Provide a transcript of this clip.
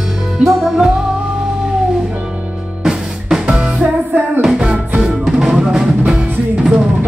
のだろう。戦線離脱の頃心臓。